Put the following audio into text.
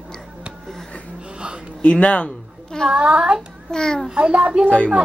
Inang. Ay, I love you Sabi mo.